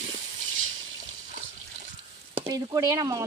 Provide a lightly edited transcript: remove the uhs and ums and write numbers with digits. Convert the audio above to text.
இப்போ இது கூடயே நம்ம.